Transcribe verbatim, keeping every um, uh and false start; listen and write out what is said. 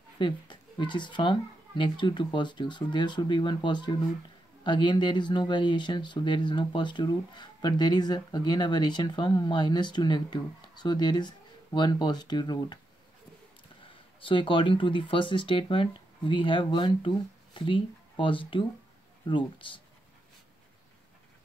Fifth, which is from negative to positive, so there should be one positive root. Again there is no variation, so there is no positive root, but there is a, again a variation from minus to negative, so there is one positive root. So according to the first statement, we have one, two, three positive roots.